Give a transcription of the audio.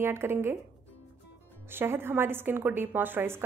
Add करेंगे। शहद हमारी स्किन को डीप मॉइस्चराइज।